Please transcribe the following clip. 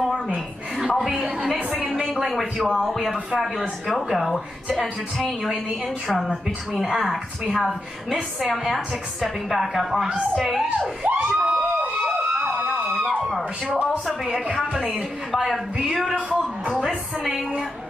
Me. I'll be mixing and mingling with you all. We have a fabulous go-go to entertain you in the interim between acts. We have Miss Sam Antics stepping back up onto stage. Oh, I know, we love her. She will also be accompanied by a beautiful, glistening